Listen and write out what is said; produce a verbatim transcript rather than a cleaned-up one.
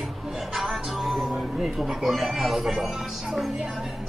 นี่กูมีตัวเนี้ยห้าร้อยกว่าบาท